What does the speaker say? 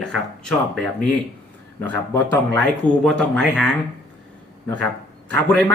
นะครับ ชอบแบบนี้นะครับบ่ต้องหลายคูบ่ต้องหลายหาง นะครับถ้าผู้ใด